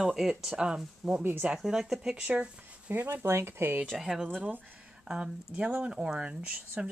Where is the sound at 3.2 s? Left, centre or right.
Right.